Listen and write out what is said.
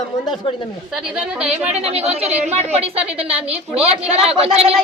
ಮುಂದಾಡ್ಸ್ಕೊಡಿ ನಮಗೆ. ಸರ್, ಇದನ್ನು ದಯಮಾಡಿ ನಮಗೆ ಒಂಚೂರು ಇದು ಮಾಡ್ಕೊಡಿ ಸರ್. ಇದನ್ನ ನೀರ್ ಕುಡಿಯಕ್ ನೀರಿಲ್ಲ, ಗೊಚ್ಚೆ ನೀರು.